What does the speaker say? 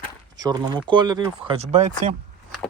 В чорному кольорі, в хетчбеці.